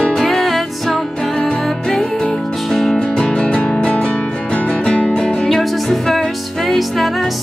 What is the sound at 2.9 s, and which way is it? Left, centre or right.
Music, centre.